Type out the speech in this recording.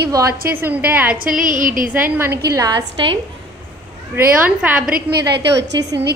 Watch చేసి ఉంటే actually ఈ డిజైన్ మనకి last time rayon fabric మీద అయితే వచ్చేసింది.